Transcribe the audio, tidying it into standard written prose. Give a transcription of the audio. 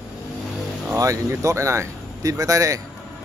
Rồi, hình như tốt đây này. Tin với tay đây.